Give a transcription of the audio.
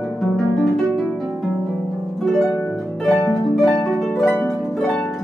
(no speech)